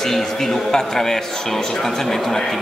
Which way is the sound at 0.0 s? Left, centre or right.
Centre.